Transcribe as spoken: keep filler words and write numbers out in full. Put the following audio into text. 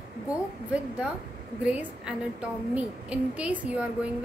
Go with the Gray's Anatomy in case you are going.